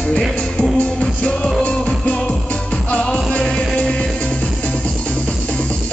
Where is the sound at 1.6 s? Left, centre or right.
Left.